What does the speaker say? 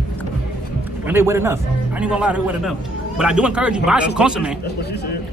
And they wet enough. I ain't going to lie, they wet enough. But I do encourage you, buy some consomme. That's what she said.